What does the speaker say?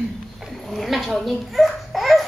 Yến mạch cho nhanh.